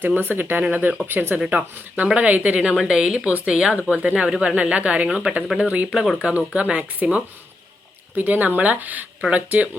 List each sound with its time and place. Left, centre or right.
0.0 s speech: right
1.5 s speech: right